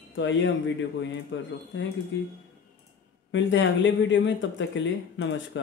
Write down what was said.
तो आइए हम वीडियो को यहीं पर रोकते हैं, क्योंकि मिलते हैं अगले वीडियो में। तब तक के लिए नमस्कार।